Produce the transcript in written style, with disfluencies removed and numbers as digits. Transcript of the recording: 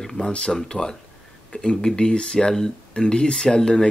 ማን ሰምቶአል? እንዲህስ ያለ።